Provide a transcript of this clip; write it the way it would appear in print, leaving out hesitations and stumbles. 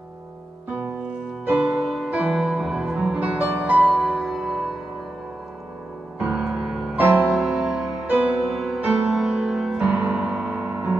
(no speech)